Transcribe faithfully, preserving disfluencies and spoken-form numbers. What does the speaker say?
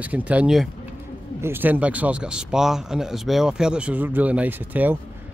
Let's continue. H ten Big Sur's got a spa in it as well. I've heard it's a really nice hotel.